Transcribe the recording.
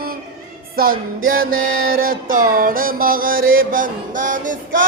സന്ധ്യ നേരത്താണ് മഗ്രിബെന്ന നിസ്കാരം.